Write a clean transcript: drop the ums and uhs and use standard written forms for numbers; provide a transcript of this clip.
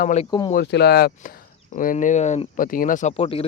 அண்ணாமலைக்கும் ஒரு சில பார்த்தீங்கன்னா சப்போர்ட்.